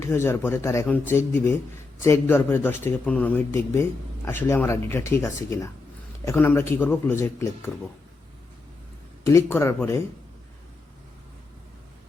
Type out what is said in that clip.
হয়ে যাওয়ার পরে তার এখন চেক দিবে। চেক দেওয়ার পরে 10 থেকে 15 মিনিট দেখবে আসলে আমার আইডিটা ঠিক আছে কিনা। এখন আমরা কি করব? ক্লোজে ক্লিক করব। ক্লিক করার পরে।